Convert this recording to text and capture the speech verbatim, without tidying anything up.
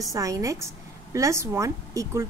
Sin x plus one equal.